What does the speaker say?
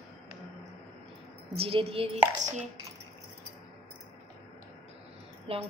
জিরে দিয়ে দিচ্ছি, লঙ্কা।